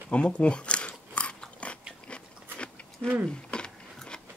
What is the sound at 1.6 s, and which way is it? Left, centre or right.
Biting, left.